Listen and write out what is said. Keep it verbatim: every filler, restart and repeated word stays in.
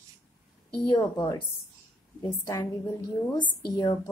Earbuds. This time we will use earbuds.